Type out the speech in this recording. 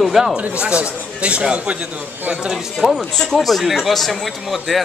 Gal? Entrevistando. Desculpa, Didu. Como? Desculpa, Didu. Esse negócio é muito moderno.